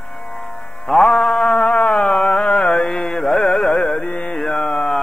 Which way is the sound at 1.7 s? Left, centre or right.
Left.